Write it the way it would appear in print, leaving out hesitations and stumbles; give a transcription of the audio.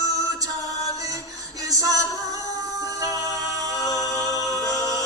Darling, yes, I love.